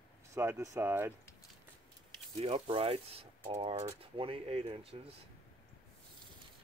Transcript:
side to side. The uprights are 28 inches.